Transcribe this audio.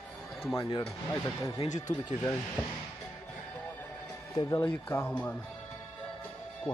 Muito maneiro. Aí tá, vende tudo aqui, velho. Até vela de carro, mano.